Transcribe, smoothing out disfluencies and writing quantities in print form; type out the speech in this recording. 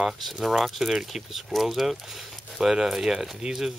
Rocks, and the rocks are there to keep the squirrels out. But yeah, these have